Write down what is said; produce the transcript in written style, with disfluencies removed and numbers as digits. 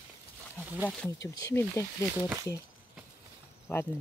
우라통이 좀 치민데 그래도 어떻게 왔는데.